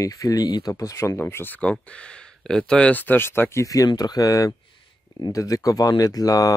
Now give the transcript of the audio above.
Chwili i to posprzątam wszystko. To jest też taki film trochę dedykowany dla